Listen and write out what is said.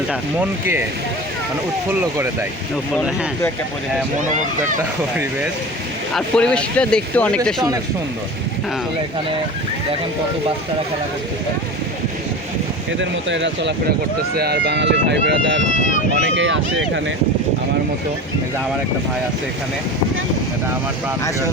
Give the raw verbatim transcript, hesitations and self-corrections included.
মনকে মানে উৎফুল্ল করে দেয়। উৎফুল্ল, হ্যাঁ। হ্যাঁ, মনোমুগ্ধ একটা পরিবেশ। আর পরিবেশটা দেখতে অনেকটা সুন্দর। পরিবেশটা অনেক সুন্দর। হ্যাঁ। আসলে এখানে দেখেন কত বাচ্চারা খেলা করতেছে, এদের মতো এরা চলাফেরা করতেছে। আর বাঙালি ভাই ব্রাদার অনেকেই আসে এখানে আমার মতো। এই যে আমার একটা ভাই আছে এখানে, এটা আমার প্রাণ।